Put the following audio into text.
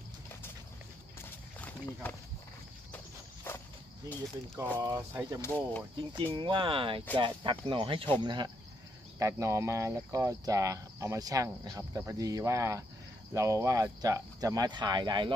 นี่ครับ นี่จะเป็นกอไซส์จัมโบ้จริงๆว่าจะตัดหน่อให้ชมนะฮะ ตัดหน่อมาแล้วก็จะเอามาชั่งนะครับ แต่พอดีว่าเราว่าจะมาถ่ายหลายรอบ